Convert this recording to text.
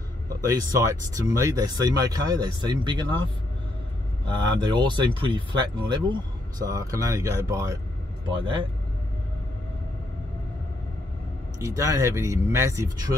But these sites, to me, they seem okay. They seem big enough. They all seem pretty flat and level, so I can only go by that. You don't have any massive trees.